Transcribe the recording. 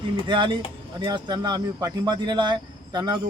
Team इथे आली आणि आज त्यांना आम्ही पाठिंबा दिलेला आहे. त्यांना जो.